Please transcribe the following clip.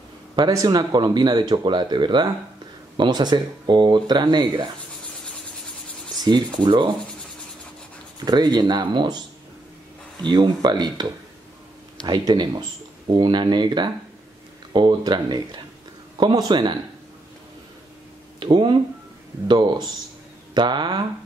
Parece una colombina de chocolate, ¿verdad? Vamos a hacer otra negra. Círculo, rellenamos y un palito. Ahí tenemos una negra, otra negra. ¿Cómo suenan? 1, 2, ta.